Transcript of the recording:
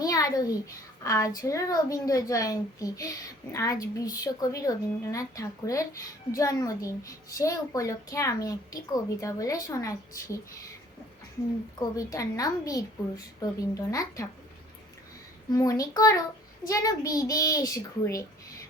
আরোহী। আজ হলো রবীন্দ্র জয়ন্তী। আজ বিশ্বকবি রবীন্দ্রনাথ ঠাকুরের জন্মদিন। সেই উপলক্ষে আমি একটি কবিতা বলে শোনাচ্ছি। কবিতার নাম বীরপুরুষ, রবীন্দ্রনাথ ঠাকুর। মনে করো যেন বিদেশ ঘুরে।